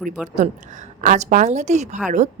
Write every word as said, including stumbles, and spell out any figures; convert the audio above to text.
পরিবর্তন। আজ বাংলাদেশ ভারত।